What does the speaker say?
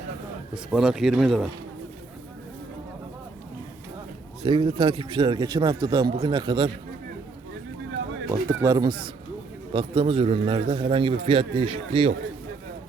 Ispanak 20 lira. Sevgili takipçiler, geçen haftadan bugüne kadar baktığımız ürünlerde herhangi bir fiyat değişikliği yok.